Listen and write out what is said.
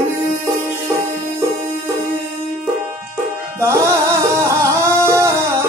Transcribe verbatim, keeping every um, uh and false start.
(no speech)